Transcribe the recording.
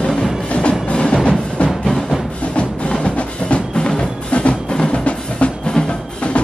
(no speech)